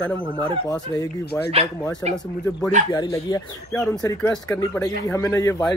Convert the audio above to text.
है ना वो हमारे पास रहेगी। वाइल्ड डक माशाल्लाह से मुझे बड़ी प्यारी लगी है यार। उनसे रिक्वेस्ट करनी पड़ेगी कि हमें ना ये वाइल्ड।